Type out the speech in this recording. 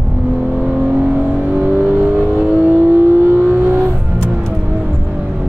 (no speech)